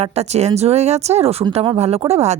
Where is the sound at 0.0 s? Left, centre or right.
Right.